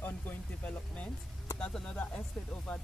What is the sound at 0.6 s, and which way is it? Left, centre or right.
Speech, left.